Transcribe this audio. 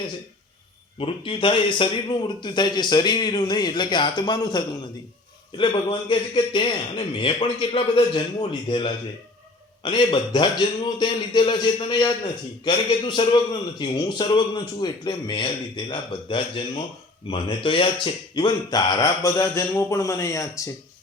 છે. મૃત્યુ થાય એ શરીરનું મૃત્યુ થાય છે, શરીરનું નહીં, એટલે કે આત્માનું થતું નથી. એટલે ભગવાન કહે છે કે તે અને મેં પણ કેટલા બધા જન્મો લીધેલા છે અને એ બધા જ જન્મો તે લીધેલા છે તને યાદ નથી, કારણ કે તું સર્વજ્ઞ નથી. હું સર્વજ્ઞ છું, એટલે મેં લીધેલા બધા જ જન્મો મને તો યાદ છે. ઇવન તારા બધા જન્મો પણ મને યાદ છે.